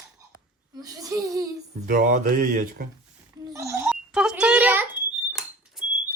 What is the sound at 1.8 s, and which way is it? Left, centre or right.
Speech, right.